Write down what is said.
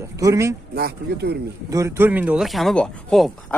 4000. Naqd pulga 4000. 4000 dollar kami bor. Xo'p.